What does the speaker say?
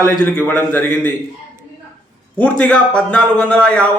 కాలేజీలకు ఇవ్వడం జరిగింది. పూర్తిగా 1450.